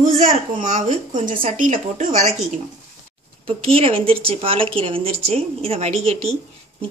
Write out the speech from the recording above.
லூஸாக இருக்கும் மாவு, கொஞ்சம் சட்டியில் போட்டு வதக்கிக்கணும். இப்போ கீரை வெந்துருச்சு, பாலக்கீரை வெந்துருச்சு. இதை வடிகட்டி.